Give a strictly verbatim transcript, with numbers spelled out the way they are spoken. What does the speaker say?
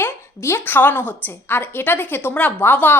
দিয়ে খাওয়ানো হচ্ছে। আর এটা দেখে তোমরা বাবা।